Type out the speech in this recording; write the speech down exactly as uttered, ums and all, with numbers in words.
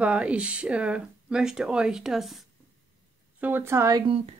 Aber ich äh, möchte euch das so zeigen,